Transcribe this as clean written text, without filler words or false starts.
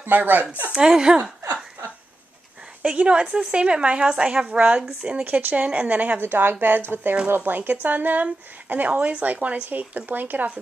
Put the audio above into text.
My rugs. I know. You know, it's the same at my house. I have rugs in the kitchen, and then I have the dog beds with their little blankets on them, and they always like want to take the blanket off the